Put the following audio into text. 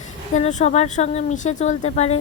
যেন সবার সঙ্গে মিশে চলতে পারে।